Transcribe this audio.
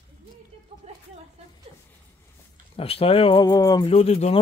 A šta je ovo vam ljudi donosili?